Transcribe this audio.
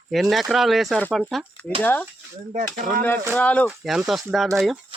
ఎన్ని ఎకరాలు వేసారు పంట? ఇదా 2 ఎకరాలు. ఎంత వస్తుంది ఆదాయం?